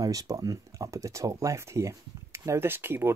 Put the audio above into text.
Mouse button up at the top left here. Now this keyboard